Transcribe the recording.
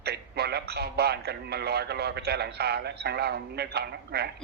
ปิดหมดแล้วเข้าบ้านกันมันลอยก็ลอยไปแต่หลังคาแล้วข้างล่างมันไม่พังนะ